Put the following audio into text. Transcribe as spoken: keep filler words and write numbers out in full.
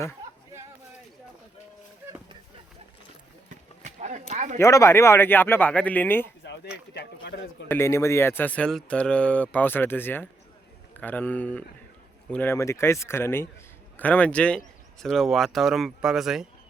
एवढं भारी भावलं की आपल्या भागातील लेणी. लेणीमध्ये यायचं असेल तर अं, पावसाळ्यातच या, कारण उन्हाळ्यामध्ये काहीच खरं नाही. खरं म्हणजे सगळं वातावरण पा कसं आहे.